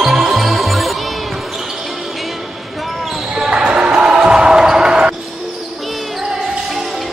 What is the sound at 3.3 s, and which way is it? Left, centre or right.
Basketball bounce, centre.